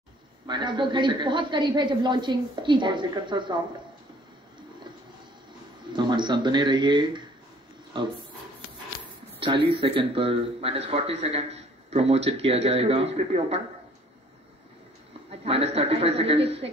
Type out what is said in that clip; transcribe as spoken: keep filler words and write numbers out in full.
अब वो घड़ी बहुत करीब है जब लॉन्चिंग की जाएगी। तो हमारे साथ बने रहिए। अब चालीस सेकंड पर Minus forty seconds. प्रमोचन किया जाएगा। H P P open. Minus thirty-five seconds.